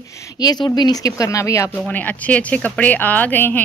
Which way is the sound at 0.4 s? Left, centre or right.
Left.